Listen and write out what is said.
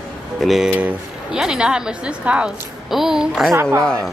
And then you don't even know how much this costs. Ooh, I ain't gonna lie.